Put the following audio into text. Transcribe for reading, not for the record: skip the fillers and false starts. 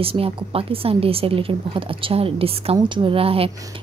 जिसमें आपको पाकिस्तान डे से रिलेटेड बहुत अच्छा डिस्काउंट मिल रहा है।